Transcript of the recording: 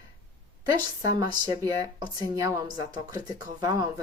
Też sama siebie oceniałam za to, krytykowałam.